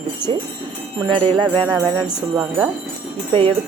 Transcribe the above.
இருந்துச்சு. முன்னாடியெல்லாம் வேணாம் வேணான்னு சொல்லுவாங்க. இப்போ எடுக்க.